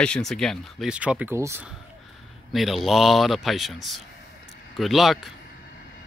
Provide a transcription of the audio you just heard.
Patience again. These tropicals need a lot of patience. Good luck.